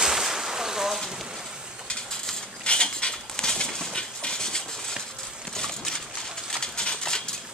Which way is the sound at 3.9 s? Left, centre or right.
Left.